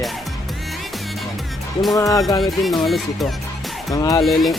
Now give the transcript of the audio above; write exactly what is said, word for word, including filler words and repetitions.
Yan. Yung mga gamit din mga lods ito. Mga